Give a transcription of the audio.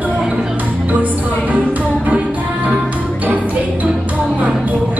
Pois come com cuidado, que é feito com amor.